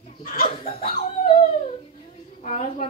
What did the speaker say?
I was about